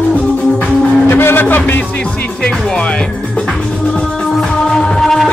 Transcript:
Give me a little BCC thing, boy.